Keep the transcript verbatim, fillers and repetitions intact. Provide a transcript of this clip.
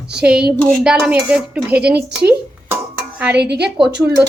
সেই মুগ ডাল আমি আগে একটু ভেজে নিচ্ছি। আর এদিকে কচুর।